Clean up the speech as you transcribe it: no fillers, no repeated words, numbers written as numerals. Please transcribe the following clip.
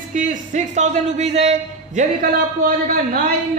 इसकी 6000 रुपीज़ है। ये भी कल आपको आ जाएगा 9।